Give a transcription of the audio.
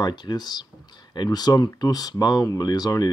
En Christ, et nous sommes tous membres les uns les